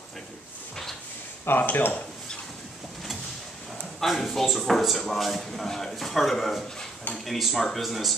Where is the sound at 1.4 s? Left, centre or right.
Left.